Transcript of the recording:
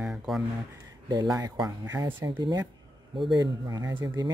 Còn để lại khoảng 2 cm, mỗi bên bằng 2 cm.